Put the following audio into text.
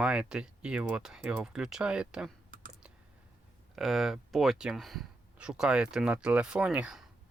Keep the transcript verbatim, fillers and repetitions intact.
Маєте і от його включаєте. Е, Потім шукаєте на телефоні